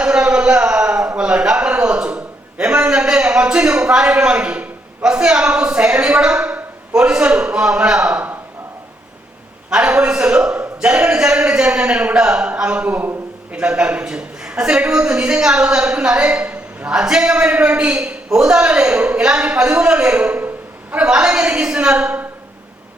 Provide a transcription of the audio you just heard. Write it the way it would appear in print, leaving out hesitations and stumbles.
వల్ల వాళ్ళ డాక్టర్ కావచ్చు, ఏమైందంటే ఆమె వచ్చింది ఒక కార్యక్రమానికి, వస్తే ఆమెకు సైరన్ ఇవ్వడం, పోలీసులు మన ఆడ పోలీసులు జరగండి జరగండి జరగండి అని కూడా ఆమెకు ఇట్లా కల్పించారు. అసలు ఎటు పోతుంది నిజంగా? ఆ రోజు అనుకున్నారే రాజ్యాంగమైనటువంటి హోదాలో లేరు, ఎలాంటి పదవులో లేరు, మరి వాళ్ళకి ఎందుకు ఇస్తున్నారు?